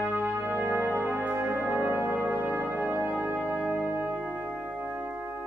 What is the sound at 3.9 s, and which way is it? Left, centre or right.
Music, right.